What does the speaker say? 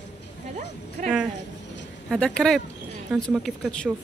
هذا كريب. هذا كريب، هانتوما كيف كتشوفوا.